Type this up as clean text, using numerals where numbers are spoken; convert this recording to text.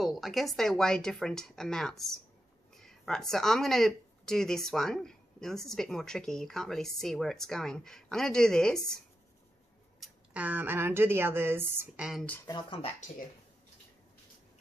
I guess they weigh different amounts. Right, so I'm going to do this one. Now this is a bit more tricky. You can't really see where it's going. I'm going to do this, and I'll do the others, and then I'll come back to you.